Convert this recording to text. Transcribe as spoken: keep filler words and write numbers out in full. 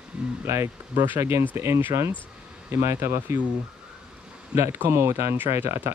like brush against the entrance, you might have a few that come out and try to attack.